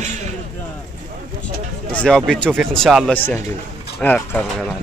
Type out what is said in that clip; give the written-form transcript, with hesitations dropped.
Sidi Ṛebbi ttewfiq in ca Allah, ssahli.